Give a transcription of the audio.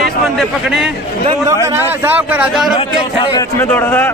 इस बंदे पकड़े। साहब करा। बैच में दौड़ा था।